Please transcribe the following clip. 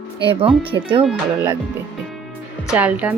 এবং খেতেও ভালো লাগবে। চালটা।